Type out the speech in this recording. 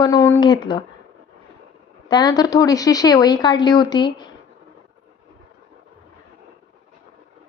बनवून घेतलं. त्यानंतर थोडीशी शेवई काढली होती.